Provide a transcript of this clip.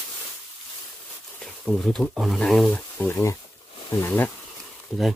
Con thúi thúi, nặng nặng nha mọi người, nặng nặng nha, nặng nặng đó. Đây.